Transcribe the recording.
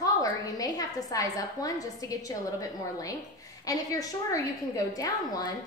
Taller, you may have to size up one just to get you a little bit more length. And if you're shorter, you can go down one.